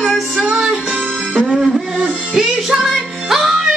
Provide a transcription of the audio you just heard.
He shine.